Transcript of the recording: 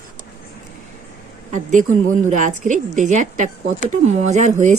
আর দেখুন বন্ধুরা, আজকের এই ডেজার্টটা কতটা মজার হয়েছে।